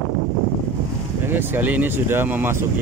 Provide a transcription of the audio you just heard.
Ya guys, kali ini sudah memasuki